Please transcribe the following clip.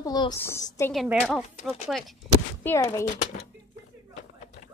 A little stinking barrel real quick. Be right back.